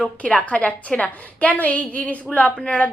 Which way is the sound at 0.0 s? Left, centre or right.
Left.